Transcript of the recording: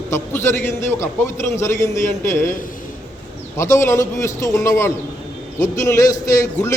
తప్పు జరిగింది, ఒక అపవిత్రం జరిగింది అంటే పదవులు అనుభవిస్తూ ఉన్నవాళ్ళు పొద్దున లేస్తే గుళ్ళు.